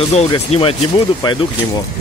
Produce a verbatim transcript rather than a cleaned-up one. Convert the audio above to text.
Долго снимать не буду, пойду к нему.